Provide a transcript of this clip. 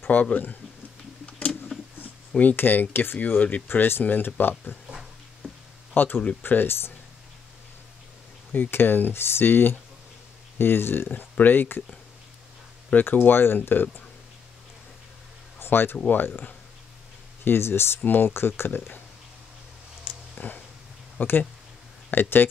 Problem, we can give you a replacement bulb. How to replace? You can see his black wire and the white wire. Here's a smoke color. Okay, I take.